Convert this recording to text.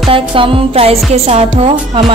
है कम प्राइस के साथ हो। हम।